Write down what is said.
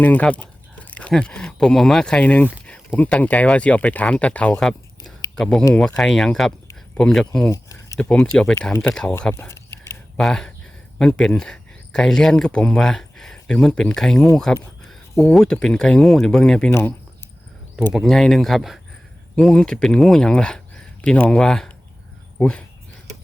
หนึ่งครับ ผมเอามาไข่หนึ่งผมตั้งใจว่าสิเอาไปถามตาเฒ่าครับ กับบ่ฮู้ว่าไข่หยังครับ ผมอยากฮู้เดี๋ยวผมสิเอาไปถามตาเฒ่าครับ ว่า มันเป็นไก่เลี้ยนกับผมว่า หรือมันเป็นไข่งูครับอู้จะเป็นไข่งูนี่เบิ่งเนี่ยพี่น้อง ตัวบักใหญ่หนึ่งครับ งูมันจะเป็นงูหยังล่ะ พี่น้องว่า อุ้ย